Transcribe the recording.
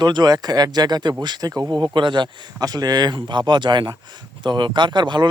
সৌন্দর্য এক এক জায়গাতে বসে থেকে উপভোগ করা যায়, আসলে ভাবা যায় না। তো কার কার ভালো।